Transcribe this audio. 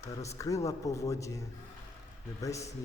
Та розкрила по воді небесні.